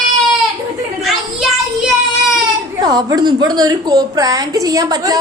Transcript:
അവിടുന്ന് ഇവിടുന്ന് ഒരു പ്രാങ്ക് ചെയ്യാൻ പറ്റില്ല.